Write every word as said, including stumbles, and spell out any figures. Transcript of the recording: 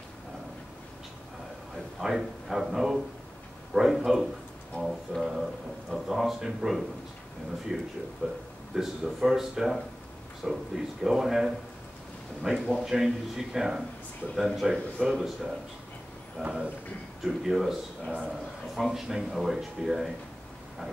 Um, I, I, I have no great hope of, uh, of, of vast improvements in the future, but this is a first step, so please go ahead and make what changes you can, but then take the further steps uh, to give us uh, a functioning O H P A.